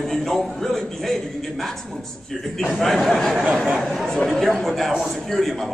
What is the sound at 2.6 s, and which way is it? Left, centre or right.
Speech, centre.